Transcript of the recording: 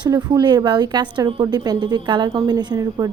আসলে ফুলের বা ওই কাজটার উপর ডিপেন্ডেড, ওই কালার কম্বিনেশনের উপর।